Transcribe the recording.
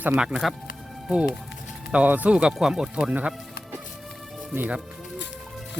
สมัครนะครับ ผู้ ต่อสู้กับความอดทนนะครับ นี่ครับ